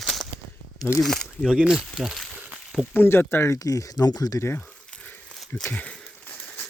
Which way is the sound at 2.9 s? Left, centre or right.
Left.